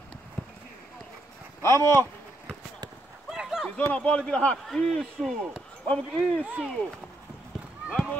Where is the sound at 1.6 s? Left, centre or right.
Left.